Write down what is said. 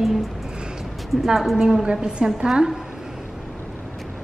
Nenhum lugar pra sentar.